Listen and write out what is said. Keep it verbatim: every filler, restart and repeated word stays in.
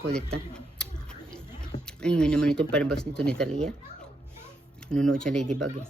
Kulit na. Ay, ngayon naman itong palabas nito ni Talia. Nanonood siya Ladybug eh.